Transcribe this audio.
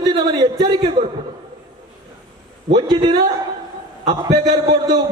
ನಮ್ಮನ್ನು ಎಚ್ಚರಿಕೆ ಕೊಡ್ಪು. ಒಂಜಿ ದಿನ ಅಪ್ಪೆ ಗರ್ಭೊಡ್ದು.